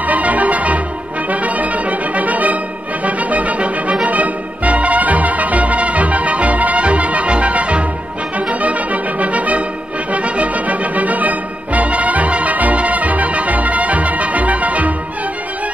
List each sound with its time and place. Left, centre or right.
0.0 s music: right